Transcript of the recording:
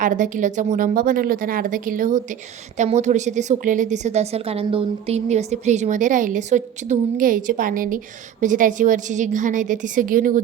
अर्धा किलोचा मुरंबा बनवला होता आणि अर्धा किलो होते, त्यामुळे थोडेसे ते सुकलेले दिसत असेल, कारण 2-3 दिवस ते फ्रीजमध्ये राहिले. स्वच्छ धुवून घ्यायचे पाण्याने, म्हणजे त्याची वरची जी घाण आहे ती सगळी निघून.